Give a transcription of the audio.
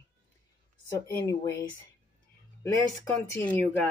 So anyways, let's continue, guys.